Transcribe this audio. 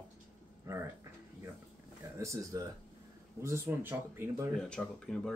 All right. Yeah, this is the, what was this one? Chocolate peanut butter? Yeah, chocolate peanut butter.